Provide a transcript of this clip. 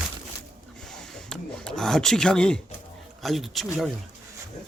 아, 칡향이 아직도 칡향이.